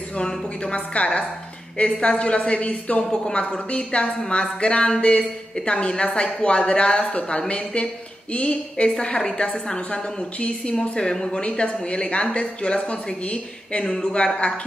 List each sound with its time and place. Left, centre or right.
0.2 s speech: centre
0.7 s a woman's voice: left
3.0 s a woman's voice: centre
3.3 s speech: left
8.8 s speech: left
11.4 s speech: left